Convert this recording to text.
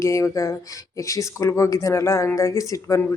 ಇವಾಗ ಯಕ್ಷಿ ಸ್ಕೂಲ್ಗೆ ಹೋಗಿದ್ದಾನಲ್ಲ, ಹಂಗಾಗಿ ಸಿಟ್ಟು ಬಂದ್ಬಿಟ್ಟು.